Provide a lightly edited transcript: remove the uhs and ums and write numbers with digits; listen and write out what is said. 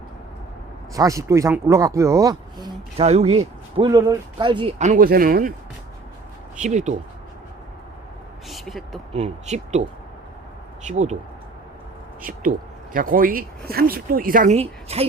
40도 이상 올라갔고요. 그러네. 자, 여기 보일러를 깔지 않은 곳에는 11도, 11도. 응, 10도, 15도, 10도. 자, 거의 30도 이상이 차이.